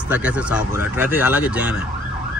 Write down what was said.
कैसे साफ हो रहा है, ट्रैफिक हालांकि जैम है।